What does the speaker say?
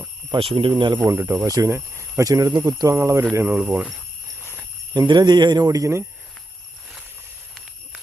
പശുവിന്റെ പിന്നാലെ പോകുന്നുണ്ട് കേട്ടോ. പശുവിന്റെ അടുത്ത് കുത്തു വാങ്ങാനുള്ള പരിപാടിയാണ് നമ്മൾ പോണത്. എന്തിനാ ലിയോ അതിനെ ഓടിക്കണേ?